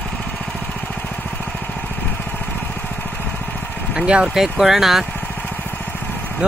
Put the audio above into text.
ಹಂಗೆ ಅವ್ರ ಕೈ ಕೊಡೋಣ.